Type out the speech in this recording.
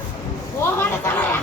ও।